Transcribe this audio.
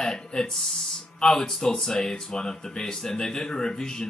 I would still say it's one of the best, and they did a revision.